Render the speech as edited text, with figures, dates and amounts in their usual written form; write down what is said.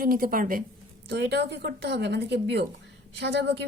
নিতে পারবে। তো এটাও কি করতে হবে আমাদেরকে? বিয়োগ। সাজাবো কি?